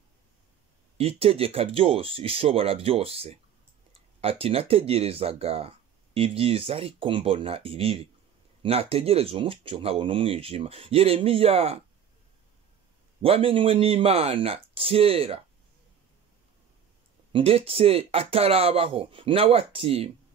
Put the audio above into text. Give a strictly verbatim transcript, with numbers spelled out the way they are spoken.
Itegeka byose, ishobora byose. Ati: "Nategerezaga ibyiza ariko mbona ibibi, nategereza umucyo nkabona umwijima." Yeremiya wamenywe n'Imana kera ndetse atarabaho, nawe ati.